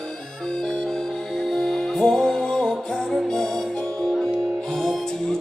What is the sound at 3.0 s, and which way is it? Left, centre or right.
Music, centre.